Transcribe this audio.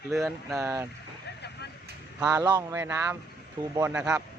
เรือน พาล่องแม่น้ำทูบนนะครับ